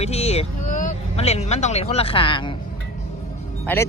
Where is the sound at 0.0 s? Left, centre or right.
Left.